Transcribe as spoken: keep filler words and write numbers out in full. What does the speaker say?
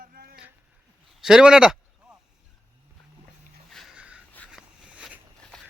ശരി വേണേട്ടാ.